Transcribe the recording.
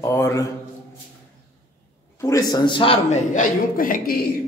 और पूरे संसार में, या यूं कहें कि